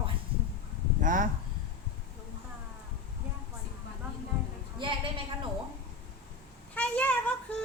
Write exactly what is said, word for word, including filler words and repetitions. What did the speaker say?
นะ หลวงตาแยกวันบ้างได้ไหมคะ แยกได้ไหมคะหนู ถ้าแยกก็คือ